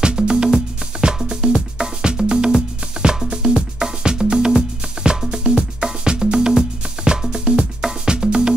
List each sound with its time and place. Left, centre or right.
0.0 s music: centre